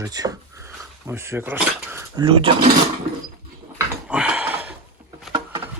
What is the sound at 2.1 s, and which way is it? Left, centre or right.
Speech, right.